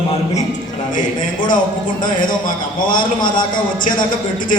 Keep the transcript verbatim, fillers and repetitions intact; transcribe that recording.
మార్పిడి అలాగే. మేము కూడా ఒప్పుకుంటాం. ఏదో మాకు అమ్మవార్లు మా దాకా వచ్చేదాకా పెట్టు.